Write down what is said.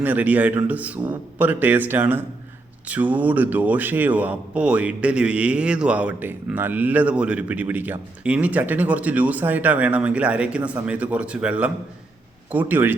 Ready ആയിട്ടുണ്ട്. Super ടേസ്റ്റാണ്. ചൂട് ദോശയോ അപ്പോ ഇഡ്ഡലിയോ ഏതും ആവട്ടെ, നല്ലതുപോലെ ഒരു പിടി പിടിക്കാം. ഇനി ചട്ടിണി കുറച്ച് ലൂസായിട്ടാണ് വേണമെങ്കിൽ അരയ്ക്കുന്ന സമയത്ത് കുറച്ച് വെള്ളം കൂട്ടി.